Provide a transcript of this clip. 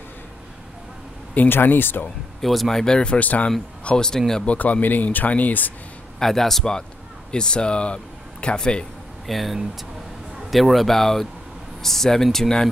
In Chinese though. It was my very first time hosting a book club meeting in Chinese at that spot. It's a cafe, and there were about 7 to 9.